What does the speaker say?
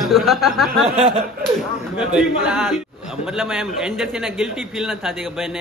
મતલબ એમ અંદરથી એને ગિલ્ટી ફીલ નથી થતી કે ભાઈ.